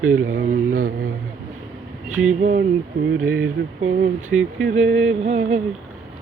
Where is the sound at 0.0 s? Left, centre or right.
Right.